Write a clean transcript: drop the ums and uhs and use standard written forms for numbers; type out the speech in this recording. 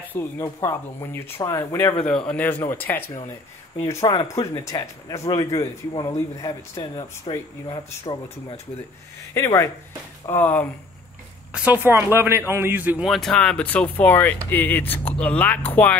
Absolutely no problem when you're trying, whenever and there's no attachment on it, when you're trying to put an attachment. That's really good. If you want to leave it, have it standing up straight, you don't have to struggle too much with it. Anyway, so far I'm loving it. Only used it one time, but so far it's a lot quieter.